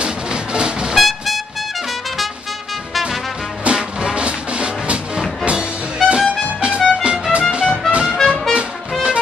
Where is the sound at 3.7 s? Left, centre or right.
Centre.